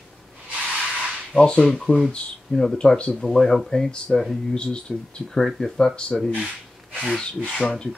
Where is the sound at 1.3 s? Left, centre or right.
Left.